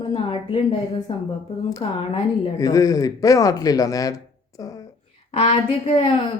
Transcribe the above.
നമ്മുടെ നാട്ടിലുണ്ടായിരുന്ന സംഭവം, അപ്പൊ ഇതൊന്നും കാണാനില്ല കേട്ടോ. ഇത് ഇപ്പം നാട്ടിലില്ല, നേരത്തെ. ആദ്യമൊക്കെ.